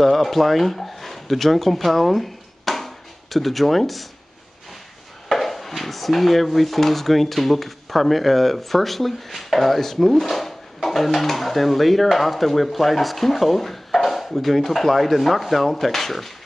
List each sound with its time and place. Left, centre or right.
0.0 s speech: centre
5.3 s speech: centre